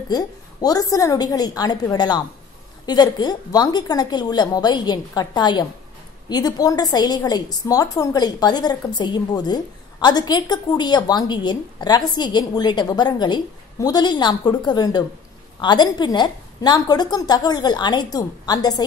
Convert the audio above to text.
ஒரு சில நொடிகளில் அனுப்பிவிடலாம். இதற்கு வங்கிக் கணக்கில் உள்ள மொபைல் எண் கட்டாயம். இதுபோன்ற செயலிகளை ஸ்மார்ட் போன்களில் பதிவிறக்கம் செய்யும் போது அது கேட்கக்கூடிய வங்கி எண், ரகசிய எண் உள்ளிட்ட விவரங்களை முதலில் நாம் கொடுக்க வேண்டும். அதன் பின்னர் நாம் கொடுக்கும் தகவல்கள் அனைத்தும் அந்த